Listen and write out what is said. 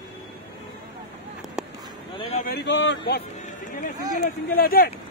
चलेगा, very good boss. Single है, single है, सिंगल है अजय।